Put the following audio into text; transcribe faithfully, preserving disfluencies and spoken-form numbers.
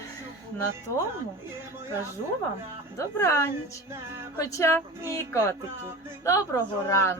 На тому кажу вам добраніч. Хоча ні, котики, доброго ранку.